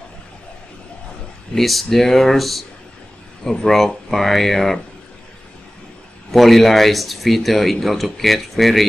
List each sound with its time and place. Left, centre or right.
1.5 s speech: centre
6.3 s speech: centre